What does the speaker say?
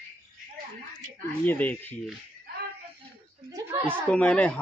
ये देखिए, इसको मैंने।